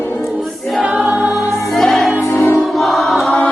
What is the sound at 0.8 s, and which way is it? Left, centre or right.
Choir, centre.